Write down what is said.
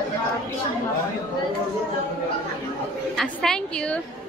Has, thank you.